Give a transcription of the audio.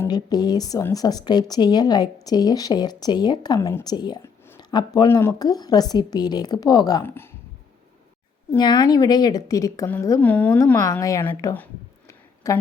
Please ഒന്ന് subscribe ചെയ്യുക, like ചെയ്യുക, ഷെയർ ചെയ്യുക, കമൻറ്റ് ചെയ്യുക. അപ്പോൾ നമുക്ക് റെസിപ്പിയിലേക്ക് പോകാം. ഞാനിവിടെ എടുത്തിരിക്കുന്നത് 3 മാങ്ങയാണ് കേട്ടോ.